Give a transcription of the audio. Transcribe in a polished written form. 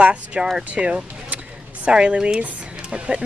Glass jar too. Sorry, Louise. We're putting